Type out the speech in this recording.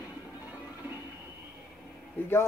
He got